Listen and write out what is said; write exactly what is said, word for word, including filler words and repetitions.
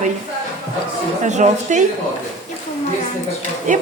Жовтий. І помаранчевий. І.